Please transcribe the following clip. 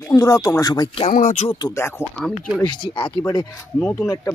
বন্ধুরা তোমরা সবাই কেমন আছো? তো দেখো আমি চলে এসেছি একেবারে নতুন একটা।